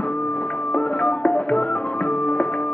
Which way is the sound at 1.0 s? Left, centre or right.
Left.